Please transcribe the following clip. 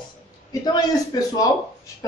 Então é isso, pessoal.